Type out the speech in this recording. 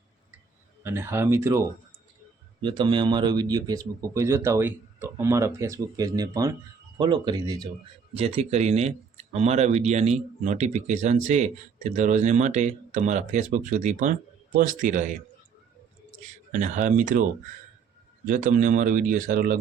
અને હા મિત્રો, જો તમે અમારો વિડીયો ફેસબુક ઉપર જોતા હોય તો અમારા ફેસબુક પેજને પણ ફોલો કરી દેજો, જેથી કરીને અમારા વિડીયાની નોટિફિકેશન છે તે દરરોજને માટે તમારા ફેસબુક સુધી પણ પહોંચતી રહે. અને હા મિત્રો, જો તમને અમારો વિડીયો સારો લાગ્યો.